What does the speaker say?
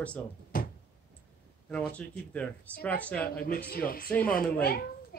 Torso. And I want you to keep it there. Scratch that. I mixed you up. Same arm and leg.